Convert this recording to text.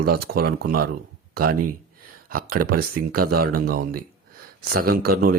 దాచుకోవాలనుకున్నారు. కానీ అక్కడి పరిస్థితి ఇంకా దారుణంగా ఉంది. సగం కర్నూలు.